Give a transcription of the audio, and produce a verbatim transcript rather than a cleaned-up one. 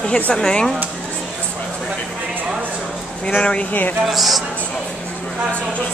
You hit something. You don't know what you hit.